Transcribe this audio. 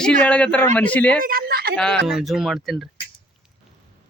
ಮನ್ಷಿಲಿ ಹೇಳಕತ್ತಾರ ಮನ್ಷಿಲಿ. Zoom ಮಾಡ್ತೇನ್ರಿ.